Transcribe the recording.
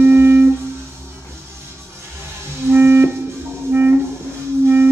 (no speech)